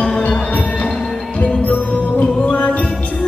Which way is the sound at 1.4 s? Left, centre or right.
Left.